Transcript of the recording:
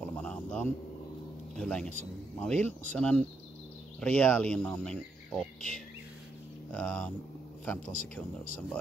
Håller man andan hur länge som man vill. Och sen en rejäl inandning och 15 sekunder och sen börjar.